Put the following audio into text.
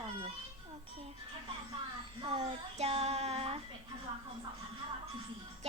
อยู่ โอเคค่ะ จะ